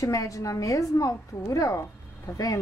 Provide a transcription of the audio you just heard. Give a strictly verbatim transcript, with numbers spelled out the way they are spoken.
Mede na mesma altura, ó, tá vendo?